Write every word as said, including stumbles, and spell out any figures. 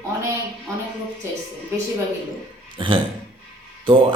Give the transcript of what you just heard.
অনেক অনেক লোক চাইছে, বেশিরভাগই লোক। হ্যাঁ, তো।